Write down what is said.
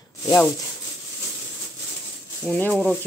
Ia uite. 1 euro.